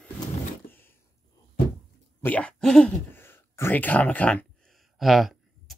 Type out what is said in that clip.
But yeah, great Comic-Con.